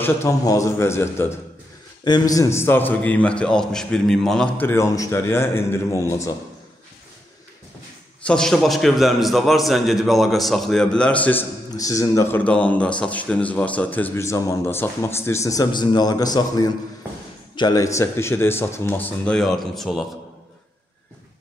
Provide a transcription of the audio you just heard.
Tam hazır vəziyyətdədir. Evimizin starter qiyməti 61 min manatdır. Real müştəriyə endirim olunacaq. Satışda başqa evlərimiz də var. Zəng edib əlaqə saxlaya bilərsiniz. Sizin də Xırdalanda satışda eviniz varsa, tez bir zamanda satmaq istəyirsinizsə, bizimlə əlaqə saxlayın. Gələk, çəkiliş edək, satılmasında yardımçı olaq.